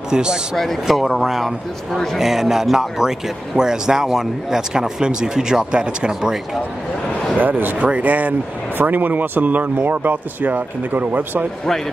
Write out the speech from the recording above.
this, throw it around, and not break it. Whereas that one, that's kind of flimsy. If you drop that, it's going to break. That is great. And for anyone who wants to learn more about this, yeah, can they go to a website? Right.